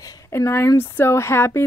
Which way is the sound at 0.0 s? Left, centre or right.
Left.